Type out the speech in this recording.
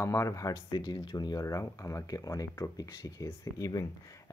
আমার ভার্সিটির জুনিয়ররাও আমাকে অনেক টপিক শিখিয়েছে। ইভেন।